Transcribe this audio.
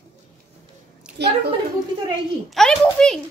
अरे मैंने बूफी तो रहेगी। अरे बूफी।